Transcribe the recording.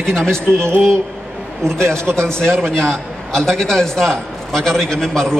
Amestu dugu urte askotan zehar, baina aldaketa ez da bakarrik hemen barruan.